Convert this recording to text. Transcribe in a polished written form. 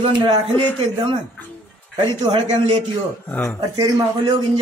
रख लेते एकदम, कभी तू हड़के में लेती हो। हाँ। और तेरी माँ को लोग।